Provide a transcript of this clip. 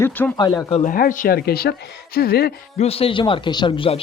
Tüm alakalı her şeyi arkadaşlar size göstereceğim arkadaşlar güzel bir.